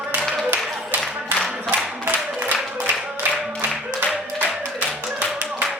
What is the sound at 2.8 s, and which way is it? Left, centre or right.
Music, centre.